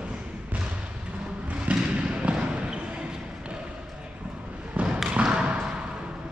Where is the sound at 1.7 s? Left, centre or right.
Right.